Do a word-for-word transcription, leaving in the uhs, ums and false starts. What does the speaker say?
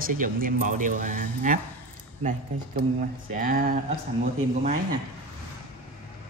Sử dụng thêm bộ điều áp. Đây, cái cung sẽ option mua thêm của máy ha.